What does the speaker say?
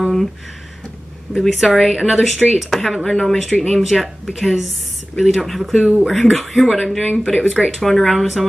Really sorry. Another street. I haven't learned all my street names yet because I really don't have a clue where I'm going or what I'm doing, but it was great to wander around with someone.